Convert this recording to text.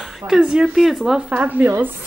Because Europeans love fab meals.